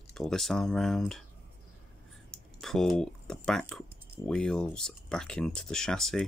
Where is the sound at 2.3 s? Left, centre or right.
Centre.